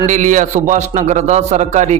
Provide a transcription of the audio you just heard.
ದಾಂಡೇಲಿಯ ಸುಭಾಷ್ ನಗರದ ಸರ್ಕಾರಿ